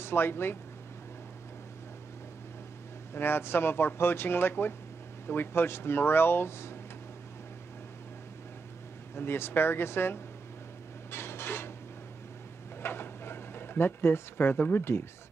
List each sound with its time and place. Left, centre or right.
0.0 s speech: left
3.2 s speech: left
9.1 s speech: left
11.1 s dishes: left
12.8 s a sound: left